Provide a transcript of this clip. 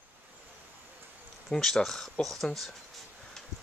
Woensdagochtend.